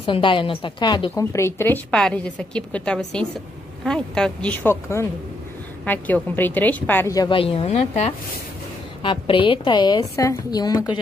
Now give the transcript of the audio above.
Sandália no atacado, eu comprei três pares dessa aqui, porque eu tava sem... Ai, tá desfocando. Aqui, ó, comprei três pares de Havaiana, tá? A preta, essa e uma que eu já